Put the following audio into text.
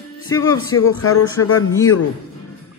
Всего-всего хорошего миру.